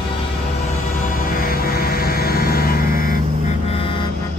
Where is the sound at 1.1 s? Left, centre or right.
Left.